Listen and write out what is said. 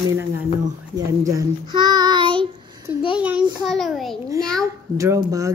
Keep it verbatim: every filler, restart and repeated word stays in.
Ng ano, yan dyan. Hi! Today I'm coloring. Now Draw bag.